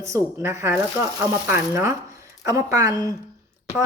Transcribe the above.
สุกนะคะ แล้วก็เอามาปั่นเนาะเอามาปั่น พอ